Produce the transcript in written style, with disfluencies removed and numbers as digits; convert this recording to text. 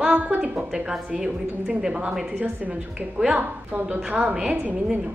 코디법들까지 우리 동생들 마음에 드셨으면 좋겠고요. 저는 또 다음에 재밌는